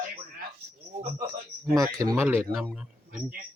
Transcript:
มาขึ้นมาเล่นนำเนาะ เห็น